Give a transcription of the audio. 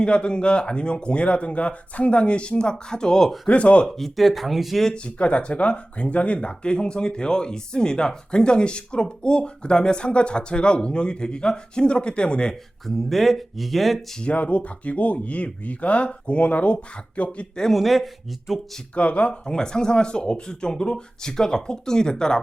이라든가 아니면 공해라든가 상당히 심각하죠. 그래서 이때 당시에 지가 자체가 굉장히 낮게 형성이 되어 있습니다. 굉장히 시끄럽고 그 다음에 상가 자체가 운영이 되기가 힘들었기 때문에. 근데 이게 지하로 바뀌고 이 위가 공원화로 바뀌었기 때문에 이쪽 지가가 정말 상상할 수 없을 정도로 지가가 폭등이 됐다라고.